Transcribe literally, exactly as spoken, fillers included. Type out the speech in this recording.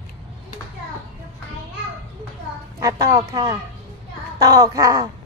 จิ้งจอกจะไปแล้วจิ้งจอก อ่ะต่อค่ะ ต่อค่ะ